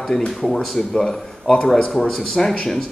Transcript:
Any authorized coercive sanctions.